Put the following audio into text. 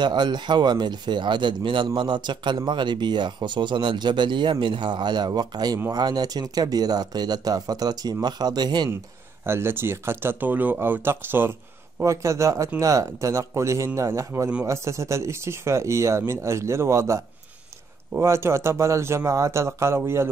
الحوامل في عدد من المناطق المغربية خصوصا الجبلية منها على وقع معاناة كبيرة طيلة فترة مخاضهن التي قد تطول أو تقصر، وكذا أثناء تنقلهن نحو المؤسسة الاستشفائية من أجل الوضع. وتعتبر الجماعات القروية.